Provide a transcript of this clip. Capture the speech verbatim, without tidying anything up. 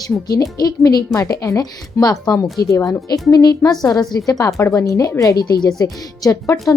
મૂકીને એક મિનિટ માટે એને બાફવા મૂકી દેવાનું. એક મિનિટમાં સરસ રીતે પાપડ બનીને રેડી થઈ જશે. ઝટપટ.